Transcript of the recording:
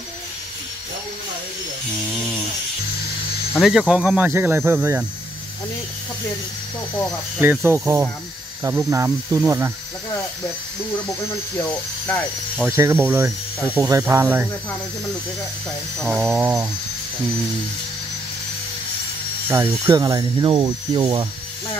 อ๋อ อันนี้เจ้าของเขามาเช็คอะไรเพิ่มสักอย่าง อันนี้เขาเปลี่ยนโซ่คอครับ เปลี่ยนโซ่คอกับลูกน้ำตู้นวดนะ แล้วก็แบบดูระบบให้มันเกี่ยวได้ อ๋อเช็คระบบเลยใส่พงสายพานอะไร สายพานอะไรที่มันหลุดไปก็ใส่ อ๋อ ได้อยู่เครื่องอะไรนี่ฮิโน่จีโอ ไม่